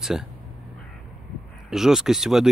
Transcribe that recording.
Жесткость воды.